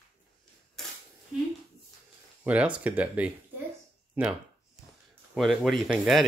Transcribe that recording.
What else could that be? This? No. What do you think that